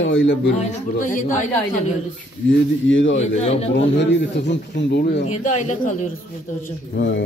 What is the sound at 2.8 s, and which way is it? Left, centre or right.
Speech, left.